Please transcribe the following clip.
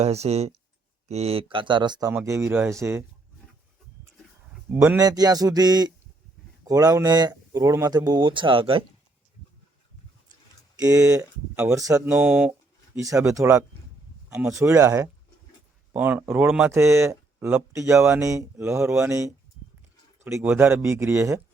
રહે છે કે કાચા રસ્તામાં કેવી રહે છે. બંને ત્યાં સુધી ઘોડાઓને રોડ માથે બહુ ઓછા હકાય કે આ વરસાદનો હિસાબે થોડાક આમાં છોડ્યા છે, પણ રોડ માથે લપટી જવાની, લહરવાની થોડીક વધારે બીક રહે છે.